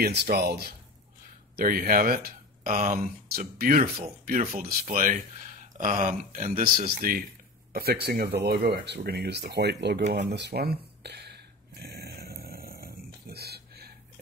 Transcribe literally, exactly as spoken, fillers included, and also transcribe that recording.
Installed. There you have it. Um, it's a beautiful, beautiful display. Um, and this is the affixing of the logo. Actually, we're gonna use the white logo on this one. And this.